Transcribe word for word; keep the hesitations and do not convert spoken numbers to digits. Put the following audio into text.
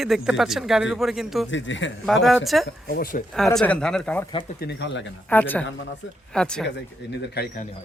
দেখতে পাচ্ছেন গাড়ির উপরে কিন্তু জি জি বাঁধা হচ্ছে। অবশ্যই। আরে দেখেন ধানের কামার খাট তো কিনে খাওয়ার লাগে না, আচ্ছা। ধান মান আছে। আচ্ছা। ঠিক আছে, এই নিজের খাই খানি হয়।